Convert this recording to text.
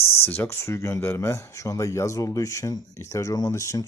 Sıcak suyu gönderme şu anda yaz olduğu için, ihtiyaç olmadığı için.